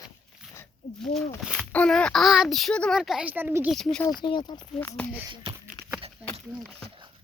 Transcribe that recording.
Ana, aa düşüyordum arkadaşlar. Bir geçmiş olsun yatarsınız.